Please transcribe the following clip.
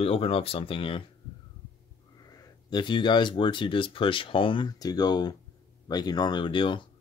We open up something here. If you guys were to just push home to go like you normally would do,